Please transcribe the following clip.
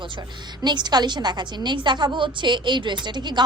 বছর। Next collection দেখাচ্ছি। Next দেখাবো হচ্ছে এই ড্রেসটা। এটা কি?